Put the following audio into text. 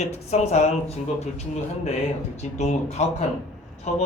특성상 증거 불충분한데 어떻게 너무 가혹한 처벌.